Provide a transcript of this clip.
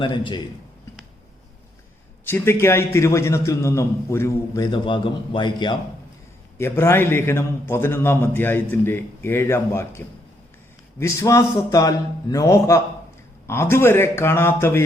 വന്ദനം ചെയ്യുന്നു. ചിന്തയ്ക്കായി തിരുവചനത്തിൽ നിന്നും ഒരു വേദഭാഗം വായിക്കാം. എബ്രായ ലേഖനം 11-ാം അധ്യായത്തിന്റെ 7-ാം വാക്യം. വിശ്വാസത്താൽ നോഹ അതുവരെ കാണാത്തവയെ